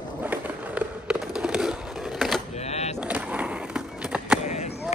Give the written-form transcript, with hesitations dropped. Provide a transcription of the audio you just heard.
Yes.